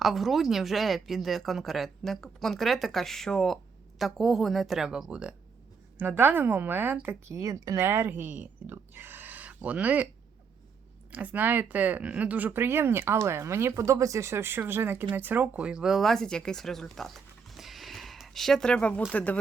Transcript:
А в грудні вже піде конкретика, що такого не треба буде. На даний момент такі енергії йдуть. Вони, знаєте, не дуже приємні, але мені подобається, що вже на кінець року і вилазить якийсь результат. Ще треба буде дивитися.